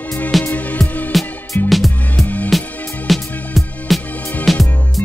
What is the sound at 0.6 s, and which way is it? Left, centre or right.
Music, left.